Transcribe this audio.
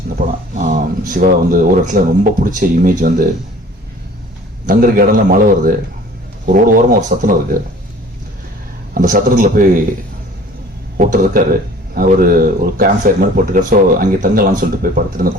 இந்த படம். சிவா வந்து ஒரு இடத்துல ரொம்ப பிடிச்ச இமேஜ் வந்து தங்குறதுக்கு இடம்ல மழை வருது, ஒரு ரோடு ஓரமாக ஒரு சத்திரம் இருக்குது. அந்த சத்திரத்தில் போய் ஒருத்தர் இருக்கார். அவர் ஒரு கேம்ப் ஃபயர் மாதிரி போட்டிருக்காரு. ஸோ அங்கே தங்கலாம்னு சொல்லிட்டு போய் படுத்துருந்த.